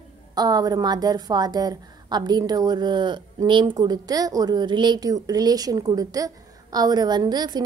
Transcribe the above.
அவர் mother, father அப்படின்ற ஒரு name கொடுத்து, ஒரு ரிலேட்டிவ் ரிலேஷன் கொடுத்து அவரை வந்து.